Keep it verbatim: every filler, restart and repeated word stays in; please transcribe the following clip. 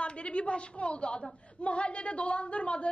Beri bir başka oldu adam. Mahallede dolandırmadığı.